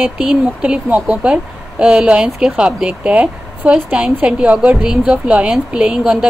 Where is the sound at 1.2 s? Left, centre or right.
Centre.